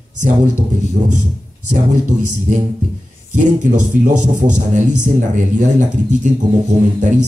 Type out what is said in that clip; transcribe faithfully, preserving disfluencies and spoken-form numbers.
Se ha vuelto peligroso, se ha vuelto disidente. Quieren que los filósofos analicen la realidad y la critiquen como comentaristas.